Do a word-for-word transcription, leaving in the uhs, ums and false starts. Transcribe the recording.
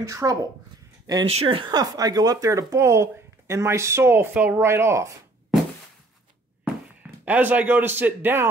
Trouble. And sure enough, I go up there to bowl, and my sole fell right off. As I go to sit down,